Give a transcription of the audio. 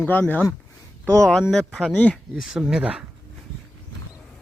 가면 또 안내판이 있습니다.